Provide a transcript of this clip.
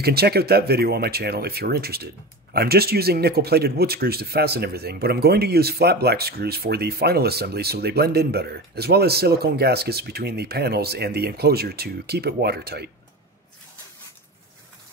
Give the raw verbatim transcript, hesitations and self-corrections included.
You can check out that video on my channel if you're interested. I'm just using nickel-plated wood screws to fasten everything, but I'm going to use flat black screws for the final assembly so they blend in better, as well as silicone gaskets between the panels and the enclosure to keep it watertight.